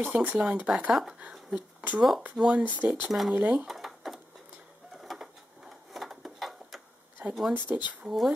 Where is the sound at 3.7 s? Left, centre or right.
Centre.